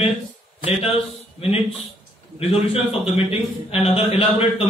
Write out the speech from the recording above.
Letters, minutes, resolutions of the meeting and other elaborate.